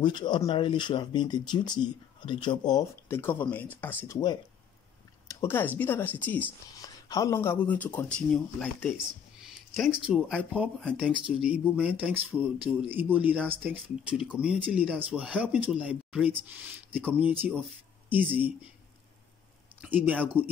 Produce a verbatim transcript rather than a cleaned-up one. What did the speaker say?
Which ordinarily should have been the duty or the job of the government, as it were. But guys, be that as it is, how long are we going to continue like this? Thanks to I P O B and thanks to the Igbo men, thanks for, to the Igbo leaders, thanks to the community leaders for helping to liberate the community of Izzi, Igbeagu.